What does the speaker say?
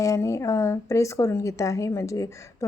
याने प्रेस करून घेत आहे, म्हणजे.